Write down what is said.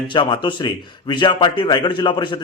यांच्या मातोश्री विजया पाटील, रायगड जिल्हा परिषद.